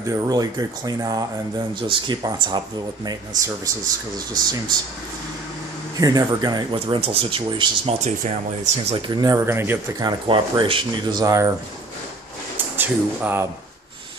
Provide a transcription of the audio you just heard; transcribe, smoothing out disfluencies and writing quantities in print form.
Do a really good clean out and then just keep on top of it with maintenance services, because it just seems you're never going to, with rental situations, multifamily, it seems like you're never going to get the kind of cooperation you desire to.